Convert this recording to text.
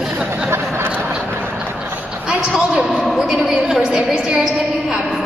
I told him, we're going to reinforce every stereotype you have.